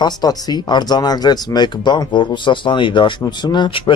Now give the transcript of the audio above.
Փաստացի արձանագրեց մեկ բան, որ Ռուսաստանի Դաշնությունը չպետք